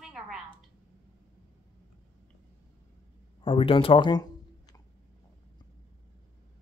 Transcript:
Around. Are we done talking?